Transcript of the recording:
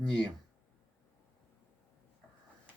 Ні.